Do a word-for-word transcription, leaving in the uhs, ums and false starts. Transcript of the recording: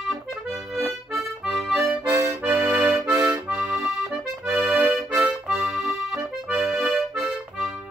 (no speech)